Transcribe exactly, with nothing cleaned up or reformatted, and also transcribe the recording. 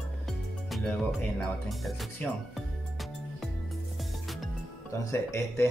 y luego en la otra intersección. Entonces este